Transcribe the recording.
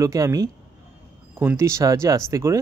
আমি খুন্তির সাহায্যে আস্তে করে।